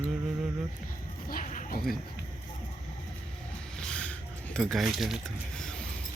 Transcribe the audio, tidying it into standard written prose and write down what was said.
তো গাড়িটাকে তো।